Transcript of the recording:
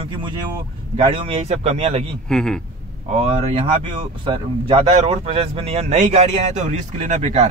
क्योंकि मुझे वो गाड़ियों में यही सब कमियां लगी। और यहाँ भी सर ज़्यादा रोड प्रेजेंस में नहीं है, नई गाड़ियां हैं तो रिस्क लेना बेकार।